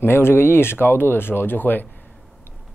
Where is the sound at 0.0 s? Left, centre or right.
Left.